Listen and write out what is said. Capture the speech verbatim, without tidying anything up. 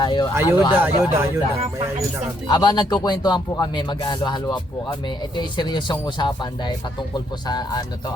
Ayo, Ayuda, ayuda, ayuda. May ayuda kami. Aba, nagkukwentuhan po kami, mag-halo-halo po kami. Ito ay seryosong usapan dahil patungkol po sa ano to,